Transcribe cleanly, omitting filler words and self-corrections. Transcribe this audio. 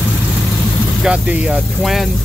Got the twin